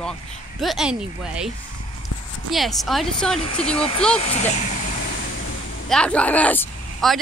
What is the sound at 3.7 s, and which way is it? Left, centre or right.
Speech, centre.